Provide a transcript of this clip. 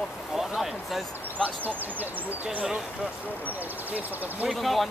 What happens is that stops you getting the rope crossed over. Okay, so if there's more than one.